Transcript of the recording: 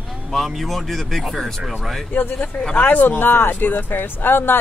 Mom, you won't do the big Ferris wheel, right? You'll do the Ferris. I will not do the Ferris. I will not.